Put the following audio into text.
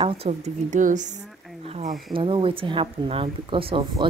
Out of Davido's house. Una know wetin happen now because of all.